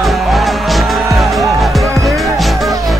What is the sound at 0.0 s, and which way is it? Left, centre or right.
Music, centre.